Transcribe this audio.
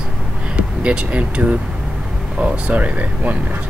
Get into, oh sorry, wait 1 minute.